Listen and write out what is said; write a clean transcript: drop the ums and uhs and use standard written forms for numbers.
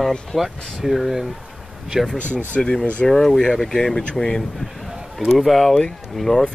Complex here in Jefferson City, Missouri. We have a game between Blue Valley, North